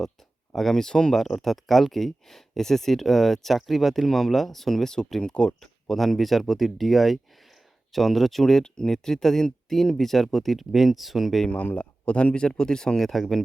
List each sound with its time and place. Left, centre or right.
0.5 s speech: centre
5.2 s speech: left
5.9 s speech: centre
11.8 s speech: left
13.0 s speech: centre